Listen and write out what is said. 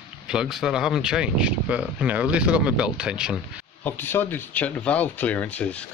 Plugs that I haven't changed, but you know, at least I got my belt tension. I've decided to check the valve clearances.